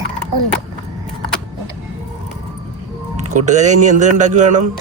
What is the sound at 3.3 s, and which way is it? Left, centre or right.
Speech, centre.